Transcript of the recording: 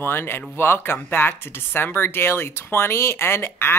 And welcome back to December Daily 20. And